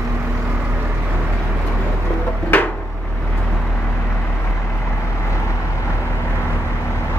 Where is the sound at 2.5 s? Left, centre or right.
Left.